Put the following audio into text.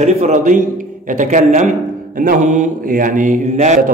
شريف الرضي يتكلم أنه يعني لا.